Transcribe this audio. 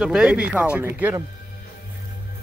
A baby, but you could get him.